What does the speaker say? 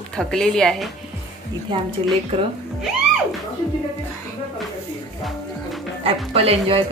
थकलेली आहे. इथे आमचे लेकरं ॲपल एन्जॉय.